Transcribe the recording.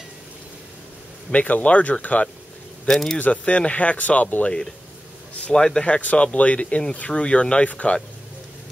Make a larger cut, then use a thin hacksaw blade. Slide the hacksaw blade in through your knife cut.